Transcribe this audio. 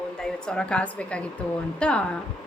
ಒಂದು 50,000 ಕಾಸು ಬೇಕಾಗಿತ್ತು ಅಂತ.